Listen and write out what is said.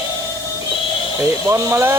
เตะบอลมาแล้